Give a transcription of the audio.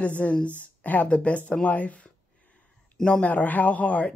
Citizens have the best in life, no matter how hard.